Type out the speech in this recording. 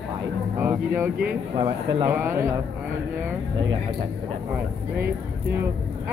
Okie dokie. Wait, wait, a bit lower, a bit lower. Right there. There you go. Okay. All right, 3, 2.